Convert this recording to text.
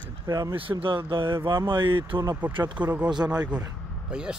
Pa ja mislim da je vama i tu na početku Rogoza najgore. Pa jeste.